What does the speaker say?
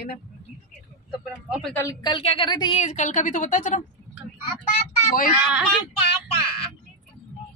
तो फिर और फिर कल क्या कर रहे थे ये? कल का भी तो बता चलो। बॉयज।